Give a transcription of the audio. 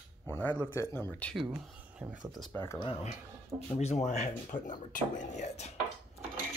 When I looked at number 2, let me flip this back around. The reason why I haven't put number 2 in yet.